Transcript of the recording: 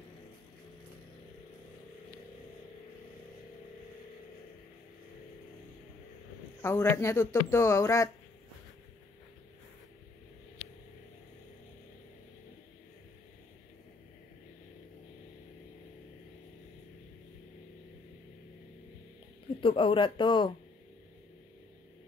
Auratnya tutup tuh, aurat. Tutup aurat tuh.